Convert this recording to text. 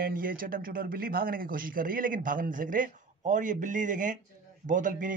And ये चटम चुटर बिल्ली भागने की कोशिश कर रही है लेकिन भाग नहीं सक रहे। और ये बिल्ली देखें बोतल पीने।